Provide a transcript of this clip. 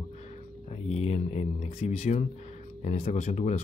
Ahí en exhibición. En esta ocasión tuve la